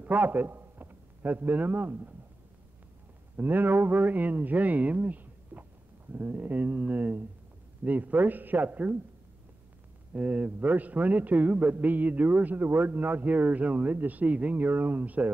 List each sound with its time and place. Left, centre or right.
0.0 s a man's voice: right
3.3 s a man's voice: right
10.1 s a man's voice: right